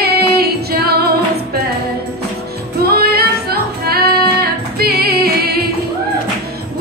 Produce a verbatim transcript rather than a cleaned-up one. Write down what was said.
Angel's best. Boy, I'm so happy.